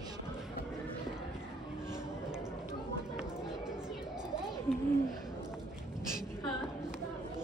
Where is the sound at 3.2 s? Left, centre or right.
Centre.